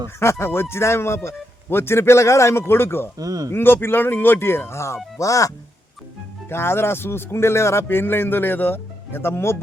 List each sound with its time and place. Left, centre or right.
0.2 s speech: left
3.2 s speech: right
3.5 s a man's voice: left
6.5 s a man's voice: left